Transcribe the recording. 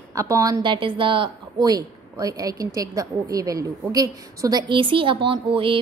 upon, that is the OA. I can take the OA value. Okay, so the AC upon OA.